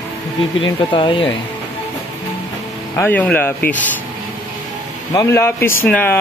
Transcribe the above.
Bibilin pa tayo eh. Ah, yung lapis. Ma'am, lapis na.